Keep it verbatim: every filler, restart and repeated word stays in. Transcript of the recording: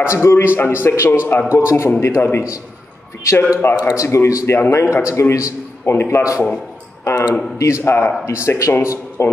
Categories and the sections are gotten from the database. If you check our categories, there are nine categories on the platform, and these are the sections on.